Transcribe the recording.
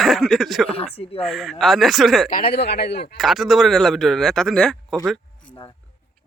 নিয়ে এসো। আর নিয়ে এসো রে। কাটা দিব, কাটা দিব। কাটে দেবো রে, নেলা ভিতরে নে, তাতে নে কফের। না।